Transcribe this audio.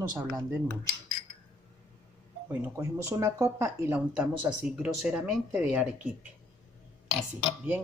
Nos ablanden mucho. Bueno, cogemos una copa y la untamos así groseramente de arequipe. Así, bien.